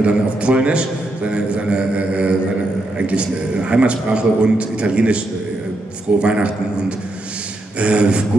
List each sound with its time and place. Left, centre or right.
0.0 s a man's voice: right
7.8 s a man's voice: right